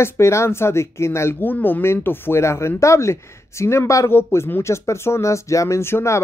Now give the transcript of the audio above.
Esperanza de que en algún momento fuera rentable. Sin embargo, pues muchas personas ya mencionaban.